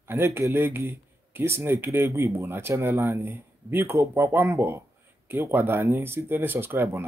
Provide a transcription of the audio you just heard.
Anyị ekele gị ka ị si na-ekiri egwu Igbo na channel anyị. Biko gbakwa mbọ ka ịkwado anyị site na subscribe na.